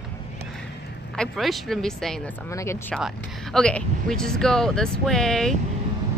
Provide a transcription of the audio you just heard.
I probably shouldn't be saying this. I'm gonna get shot. Okay, we just go this way.